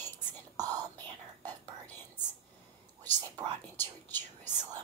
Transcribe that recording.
And all manner of burdens, which they brought into Jerusalem.